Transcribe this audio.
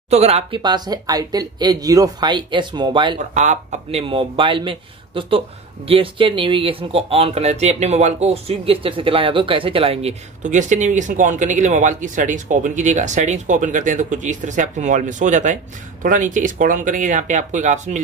तो अगर आपके पास है itel A05s mobile और आप अपने मोबाइल में दोस्तों गेस्चर नेविगेशन को ऑन करना चाहते हैं, अपने मोबाइल को स्वीप गेस्चर से चलाना चाहते हो, तो कैसे चलाएंगे? तो गेस्चर नेविगेशन को ऑन करने के लिए मोबाइल की सेटिंग्स को ओपन कीजिएगा। सेटिंग्स को ओपन करते हैं तो कुछ इस तरह से आपके मोबाइल में शो हो जाता है। थोड़ा नीचे स्क्रॉल डाउन करेंगे, जहाँ पे आपको एक ऑप्शन मिल